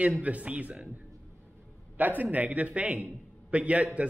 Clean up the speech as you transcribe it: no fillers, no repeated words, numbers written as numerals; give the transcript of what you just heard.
In the season. That's a negative thing. But yet, does